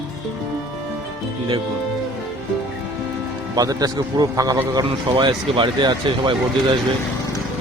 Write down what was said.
দেখুন বাজারটা আজকে পুরো ফাঁকা ফাঁকা, কারণ সবাই আজকে বাড়িতে আছে, সবাই ভোট দিতে আসবে।